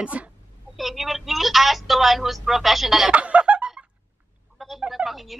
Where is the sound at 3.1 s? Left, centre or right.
Right.